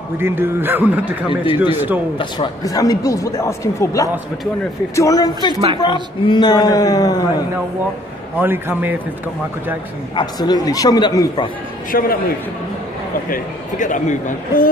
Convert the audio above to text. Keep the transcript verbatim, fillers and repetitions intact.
We didn't do not to come here to do a stall. That's right. Because how many bills were they asking for, Black? Asked for two hundred fifty. two hundred fifty, bro? No. But you know what? I only come here if it's got Michael Jackson. Absolutely. Show me that move, bro. Show me that move. Okay, forget that move, man.